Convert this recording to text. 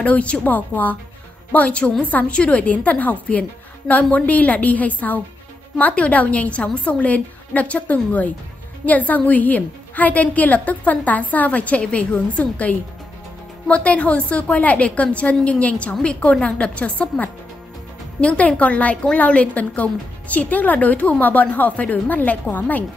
Đâu chịu bỏ qua. Bọn chúng dám truy đuổi đến tận học viện, nói muốn đi là đi hay sao? Mã Tiểu Đào nhanh chóng xông lên, đập cho từng người. Nhận ra nguy hiểm, hai tên kia lập tức phân tán ra và chạy về hướng rừng cây. Một tên hồn sư quay lại để cầm chân nhưng nhanh chóng bị cô nàng đập cho sấp mặt. Những tên còn lại cũng lao lên tấn công, chỉ tiếc là đối thủ mà bọn họ phải đối mặt lại quá mạnh.